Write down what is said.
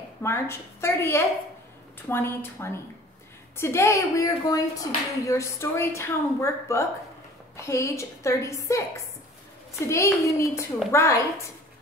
March 30th, 2020. Today we are going to do your Storytown workbook, page 36. Today you need to write.